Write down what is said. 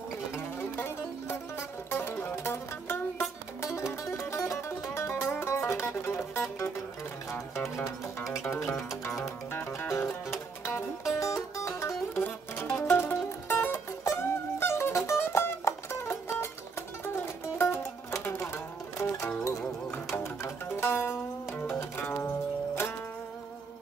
(no speech)